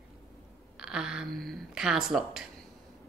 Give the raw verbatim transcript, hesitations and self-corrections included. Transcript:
Um, cars locked.